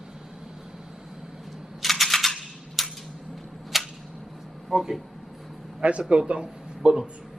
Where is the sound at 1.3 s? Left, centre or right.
Centre.